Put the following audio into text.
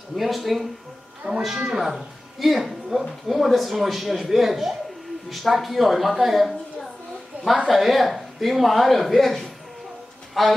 Minas tem uma manchinha de nada. E uma dessas manchinhas verdes está aqui, ó, em Macaé. Macaé tem uma área verde.